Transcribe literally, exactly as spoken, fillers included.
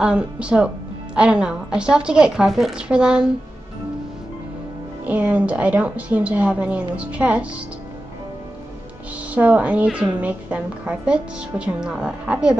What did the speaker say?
Um, so, I don't know. I still have to get carpets for them, and I don't seem to have any in this chest. So I need to make them carpets, which I'm not that happy about.